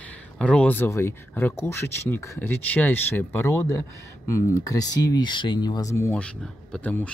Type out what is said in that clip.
Розовый ракушечник, редчайшая порода, красивейшая невозможно, потому